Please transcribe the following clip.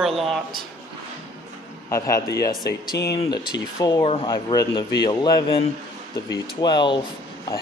A lot. I've had the S18, the T4, I've ridden the V11, the V12. I